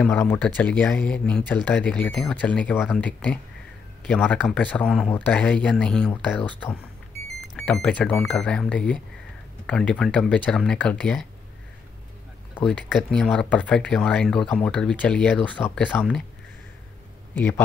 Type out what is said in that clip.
हमारा मोटर चल गया है, ये नहीं चलता है देख लेते हैं, और चलने के बाद हम देखते हैं कि हमारा कंप्रेसर ऑन होता है या नहीं होता है। दोस्तों टेम्परेचर डाउन कर रहे हैं हम, देखिए 21 टेम्परेचर हमने कर दिया है, कोई दिक्कत नहीं, हमारा परफेक्ट है। हमारा इंडोर का मोटर भी चल गया है दोस्तों आपके सामने। ये।